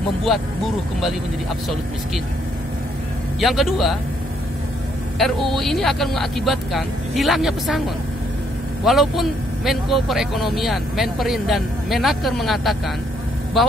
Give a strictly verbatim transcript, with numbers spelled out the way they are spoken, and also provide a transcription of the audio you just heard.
Membuat buruh kembali menjadi absolut miskin. Yang kedua, R U U ini akan mengakibatkan hilangnya pesangon. Walaupun Menko Perekonomian, Menperin, dan Menaker mengatakan bahwa